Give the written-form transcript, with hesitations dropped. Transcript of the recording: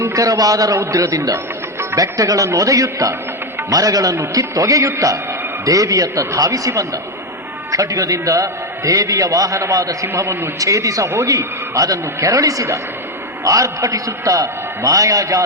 ಭಯಂಕರವಾದ ರೌದ್ರದಿಂದ ಬೆಟ್ಟಗಳನ್ನು ಒದೆಯುತ್ತ, ಮರಗಳನ್ನು ಕಿತ್ತೊಗೆಯುತ್ತ ದೇವಿಯತ್ತ ಧಾವಿಸಿ ಬಂದ. ಖಡ್ಗದಿಂದ ದೇವಿಯ ವಾಹನವಾದ ಸಿಂಹವನ್ನು ಛೇದಿಸ ಹೋಗಿ ಅದನ್ನು ಕೆರಳಿಸಿದ. ಆರ್ಭಟಿಸುತ್ತಾ ಮಾಯಾಜಾಲ.